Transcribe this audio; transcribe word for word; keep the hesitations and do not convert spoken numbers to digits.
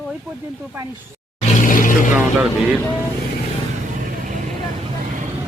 ওই পর্যন্ত পানি। উৎসুক জনতার ভিড়।